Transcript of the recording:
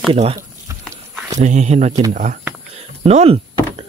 ກິນແລ້ວຫວາ? ໄດ້ເຫັນວ່າກິນແລ້ວຫວາ? ນົນ